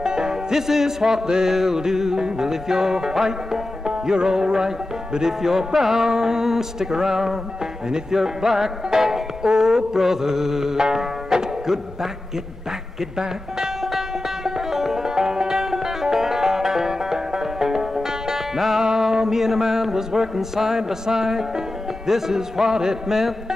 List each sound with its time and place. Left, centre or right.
0.0 s music: right
0.5 s music: centre
6.0 s music: right
13.8 s music: centre
18.8 s a sound: centre